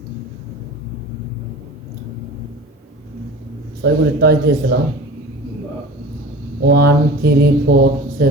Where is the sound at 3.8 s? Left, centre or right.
Right.